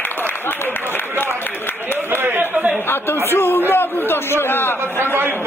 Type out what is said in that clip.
A tę suchą nogą to strzelił.